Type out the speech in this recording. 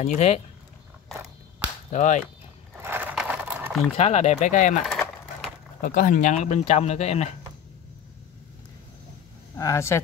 Như thế. Rồi, nhìn khá là đẹp đấy các em ạ. Và có hình nhân ở bên trong nữa các em này. Xe.